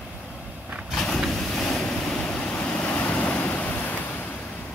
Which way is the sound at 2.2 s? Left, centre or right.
Left.